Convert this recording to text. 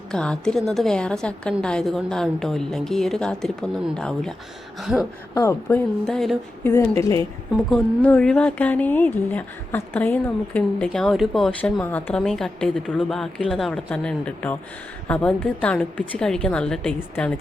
കാത്തിരുന്നത് വേറെ ചക്ക ഉണ്ടായത് കൊണ്ടാണ് കേട്ടോ, ഇല്ലെങ്കിൽ ഈ ഒരു കാത്തിരിപ്പൊന്നും ഉണ്ടാവില്ല. അപ്പോൾ എന്തായാലും ഇത് കണ്ടില്ലേ, നമുക്കൊന്നും ഒഴിവാക്കാനേ ഇല്ല, അത്രയും നമുക്കുണ്ട്. ഞാൻ ഒരു പോർഷൻ മാത്രമേ കട്ട് ചെയ്തിട്ടുള്ളൂ, ബാക്കിയുള്ളത് അവിടെ തന്നെ ഉണ്ട് കേട്ടോ. അപ്പോൾ ഇത് തണുപ്പിച്ച് കഴിക്കാൻ നല്ല ടേസ്റ്റാണ്.